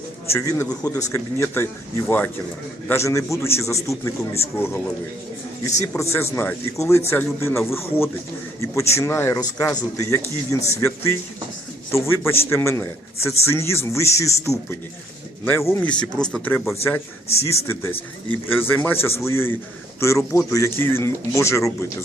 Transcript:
Що він не виходив з кабінету Івакіна, навіть не будучи заступником міського голови. І всі про це знають. І коли ця людина виходить і починає розказувати, який він святий, то вибачте мене, це цинізм вищої ступені. На його місці просто треба взяти, сісти десь і займатися своєю тою роботою, яку він може робити.